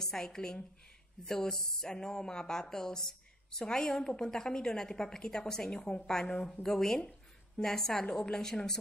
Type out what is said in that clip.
Recycling those mga bottles. So ngayon, pupunta kami doon at ipapakita ko sa inyo kung paano gawin. Nasa loob lang siya ng